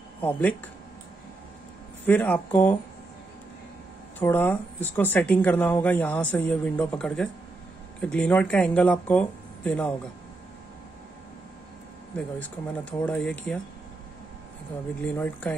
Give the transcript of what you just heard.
Oblique. फिर आपको थोड़ा इसको सेटिंग करना होगा यहाँ से ये विंडो पकड़ के कि ग्लेनॉइड का एंगल आपको देना होगा। देखो इसको मैंने थोड़ा ये किया, देखो अभी ग्लेनॉइड का।